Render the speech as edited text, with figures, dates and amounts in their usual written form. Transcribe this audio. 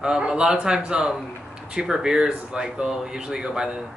A lot of times, cheaper beers, like they'll usually go by the